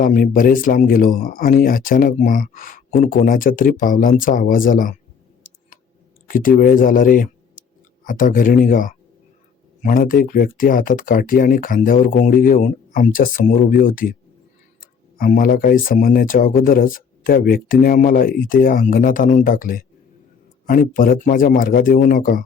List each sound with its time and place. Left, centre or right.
0.0 s speech: left
6.2 s speech: left